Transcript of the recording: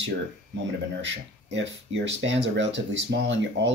your moment of inertia. If your spans are relatively small and all